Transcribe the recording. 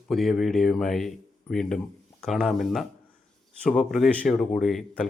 പുതിയ വീഡിയോയുമായി വീണ്ടും കാണാമെന്ന ശുഭപ്രതീക്ഷയോടുകൂടി.